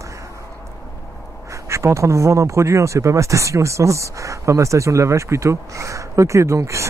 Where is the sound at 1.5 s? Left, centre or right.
Right.